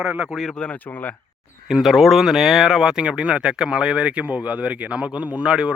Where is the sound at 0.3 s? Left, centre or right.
Centre.